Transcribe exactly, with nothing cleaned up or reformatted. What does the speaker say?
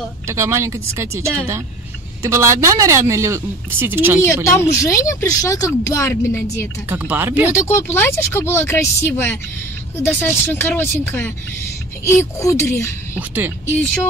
Такая маленькая дискотечка, да? Да? Ты была одна нарядная или все девчонки были? Нет, Там Женя пришла как Барби надета. Как Барби? У нее такое платьишко было красивое, достаточно коротенькое, и кудри. Ух ты. И еще.